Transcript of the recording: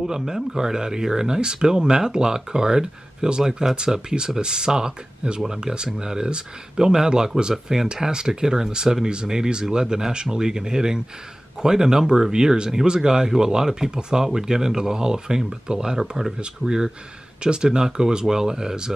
A mem card out of here. A nice Bill Madlock card. Feels like that's a piece of his sock, is what I'm guessing that is. Bill Madlock was a fantastic hitter in the 70s and 80s. He led the National League in hitting quite a number of years, and he was a guy who a lot of people thought would get into the Hall of Fame, but the latter part of his career just did not go as well as